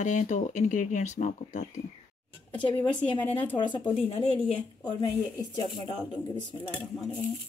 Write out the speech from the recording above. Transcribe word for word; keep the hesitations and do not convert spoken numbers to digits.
रहे हैं तो इंग्रेडिएंट्स मैं आपको बताती हूँ। अच्छा व्यूअर्स, ये मैंने ना थोड़ा सा पुदीना ले लिया है और मैं ये इस जग में डाल दूँगी। बिस्मिल्लाहिर्रहमानिर्रहीम।